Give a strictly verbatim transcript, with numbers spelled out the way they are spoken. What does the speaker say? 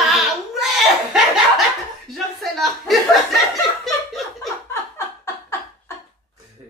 Ah ouais. J'aime celle-là.